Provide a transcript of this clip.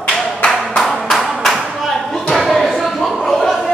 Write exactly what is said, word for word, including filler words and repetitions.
Tudo que aconteceu de ontem pra hoje.